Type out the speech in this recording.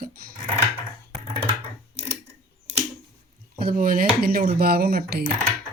അതുപോലെ ഇതിന്റെ ഉൾഭാഗവും കട്ട് ചെയ്യാം.